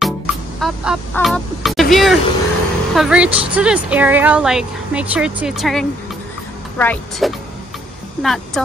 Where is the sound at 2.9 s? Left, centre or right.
Centre.